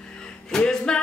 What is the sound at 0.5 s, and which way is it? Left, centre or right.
Music, centre.